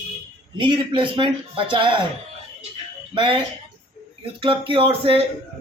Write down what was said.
Knee replacement बचाया है। मैं यूथ क्लब की ओर से।